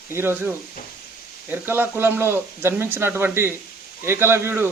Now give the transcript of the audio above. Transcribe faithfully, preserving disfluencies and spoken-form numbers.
ఈరోజు ఎర్కల కులంలో జన్మించినటువంటి ఏకలవ్యుడు.